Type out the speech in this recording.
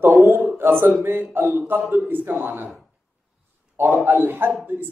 तऊर असल में अल-क़द्र इसका माना है और अल-हद।